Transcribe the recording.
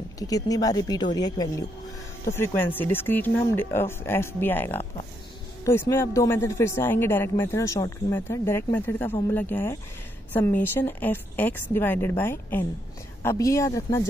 कि कितनी बार रिपीट हो रही है एक वैल्यू। तो फ्रीक्वेंसी डिस्क्रीट में हम एफ भी आएगा आपका। तो इसमें अब दो मेथड फिर से आएंगे, डायरेक्ट मेथड और shortcut method. Direct method का फॉर्मूला क्या है, summation F x divided by N। अब ये याद रखना,